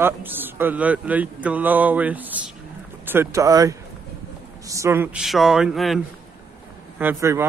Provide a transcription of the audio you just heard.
Absolutely glorious today. Sun shining. Everyone.